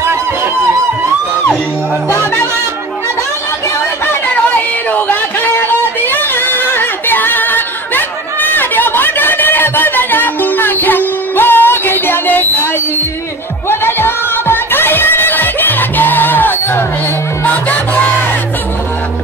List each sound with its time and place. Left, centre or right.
4.0 s a sound: left
5.7 s singing: left
13.7 s music: left